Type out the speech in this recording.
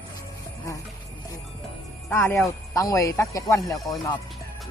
ตาแล้วตั้งไว้ตัก7 วันแล้วก็มา